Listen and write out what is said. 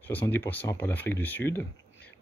70% par l'Afrique du Sud.